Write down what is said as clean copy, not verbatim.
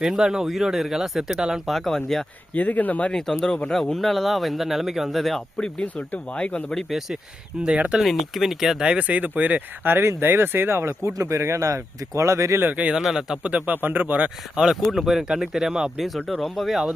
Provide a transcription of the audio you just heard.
வெண்பா என்ன உயிரோடு இருக்காளா செத்துட்டாளான்னு பார்க்க வந்தியா, எதுக்கு இந்த மாதிரி நீ தொந்தரவு பண்ணுற, உன்னால தான் அவள் இந்த நிலைமைக்கு வந்தது அப்படி இப்படின்னு சொல்லிட்டு வாய்க்கு வந்தபடி பேசி, இந்த இடத்துல நீ நிற்கவே நிற்காத, தயவு செய்து போயிரு அரவிந்த், தயவு செய்து அவளை கூட்டின்னு போயிருங்க, நான் கொலை வெறியில் இருக்கேன், இதெல்லாம் நான் தப்பு தப்பாக பண்ணுற போகிறேன், அவளை கூட்டின்னு போயிருங்க கண்ணுக்கு தெரியாமல் அப்படின்னு சொல்லிட்டு ரொம்பவே.